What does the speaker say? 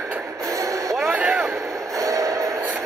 What do I do?